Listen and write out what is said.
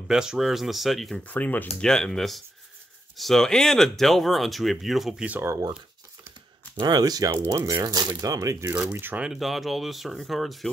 Best rares in the set you can pretty much get in this. So, and a Delver onto a beautiful piece of artwork. All right, at least you got one there. I was like, Dominique, dude, are we trying to dodge all those certain cards? Feel